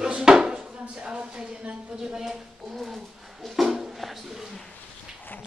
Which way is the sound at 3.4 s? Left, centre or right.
Centre.